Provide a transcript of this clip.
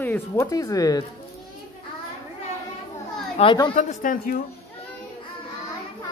What is it? I don't understand you.